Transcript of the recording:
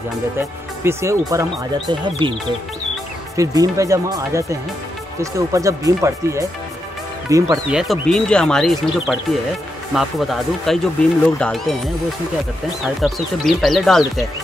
ध्यान देते हैं। फिर इसके ऊपर हम आ जाते हैं बीम पे। फिर बीम पे जब हम आ जाते हैं तो इसके ऊपर जब बीम पड़ती है तो बीम जो हमारी इसमें जो पड़ती है, मैं आपको बता दूं, कई जो बीम लोग डालते हैं वो इसमें क्या करते हैं, सारी तरफ से बीम पहले डाल देते हैं।